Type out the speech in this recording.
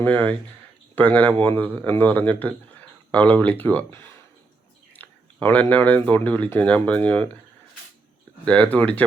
സമയമായി, ഇപ്പം എങ്ങനെയാണ് പോകുന്നത് എന്ന് പറഞ്ഞിട്ട് അവളെ വിളിക്കുക. അവളെന്നെ അവിടെ നിന്ന് തോണ്ടി വിളിക്കുക. ഞാൻ പറഞ്ഞു, ദേഹത്ത് പിടിച്ച.